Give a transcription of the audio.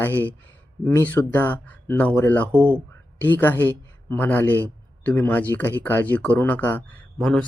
आहे. मी सुद्धा नवऱ्याला हो ठीक आहे म्हणाले. तुम्ही माझी काही काळजी करू नका म्हणून.